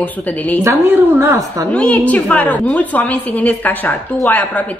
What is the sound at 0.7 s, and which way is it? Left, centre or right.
Speech, right.